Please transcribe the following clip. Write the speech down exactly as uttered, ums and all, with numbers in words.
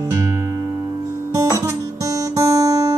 (no speech)